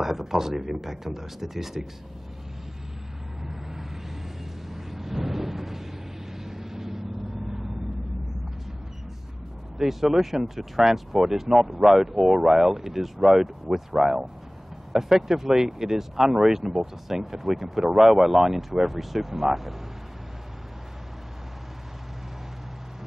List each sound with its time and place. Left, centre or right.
0.0 s speech: centre
4.6 s vehicle: centre
9.8 s speech: centre